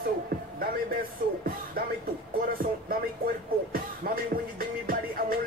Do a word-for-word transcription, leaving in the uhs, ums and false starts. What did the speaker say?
Dame beso, dame tu corazón, dame cuerpo. Mami, when you give me body, I won't.